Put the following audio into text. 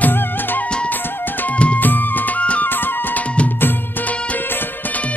(no speech)